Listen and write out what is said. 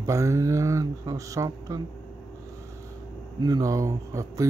Band or something. You know, a